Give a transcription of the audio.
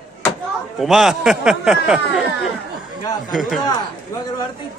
Toma. Venga, saluda, igual que los artistas.